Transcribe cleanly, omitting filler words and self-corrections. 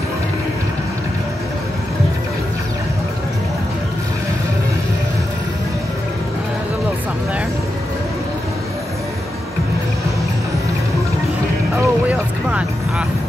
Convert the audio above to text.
There's a little something there. Oh, wheels, come on. Ah.